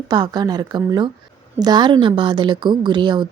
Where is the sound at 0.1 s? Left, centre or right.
Centre.